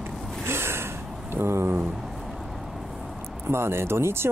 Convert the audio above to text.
うん。まあね、土日。